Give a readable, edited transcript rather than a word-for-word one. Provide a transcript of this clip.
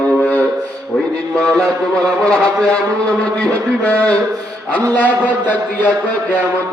ওই দিন মাওলা তোমার আমার হাতে আমলনামা দিয়ে দিবে। আল্লাহ পাক ডাক দিয়া কয়, কিয়ামত।